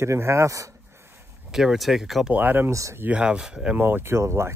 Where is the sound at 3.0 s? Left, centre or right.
Centre.